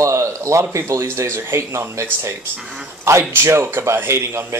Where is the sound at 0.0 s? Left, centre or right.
Right.